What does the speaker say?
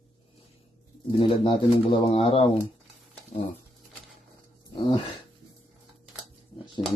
Binilad natin ng 2 araw. Oh. Ah.